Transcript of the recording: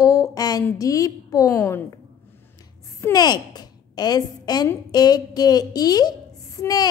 Pond, pond. Snake, SNAKE, snake.